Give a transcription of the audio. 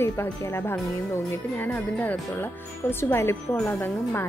ഷേപ്പാക്കിയാൽ ആ ഭംഗിയും തോന്നിയിട്ട് ഞാൻ അതിന്റെ അകത്തുള്ള കുറച്ച് വലിപ്പമുള്ള അതങ്ങ്.